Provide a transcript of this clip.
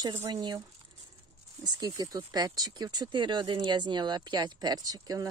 Червонів. Скільки тут перчиків? 4, 1 я зняла, 5 перчиків.